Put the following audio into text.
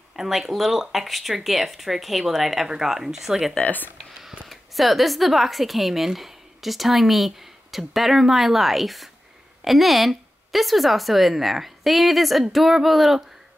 And like little extra gift for a cable that I've ever gotten. Just look at this. So this is the box it came in, just telling me to better my life. And then this was also in there. They gave me this adorable little